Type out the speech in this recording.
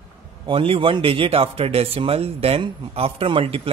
Only one digit after decimal, then after multiplying.